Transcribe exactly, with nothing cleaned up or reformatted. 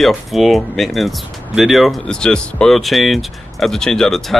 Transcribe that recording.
A full maintenance video. It's just oil change. I have to change out a tire.